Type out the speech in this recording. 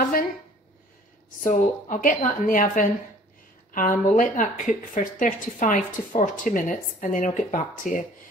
Oven. So I'll get that in the oven and we'll let that cook for 35 to 40 minutes, and then I'll get back to you.